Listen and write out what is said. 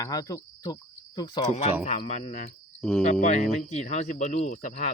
เฮาทุก 2 วัน 3 วันนะ ถ้าปล่อยให้มันกรีด เฮาสิบ่รู้สภาพ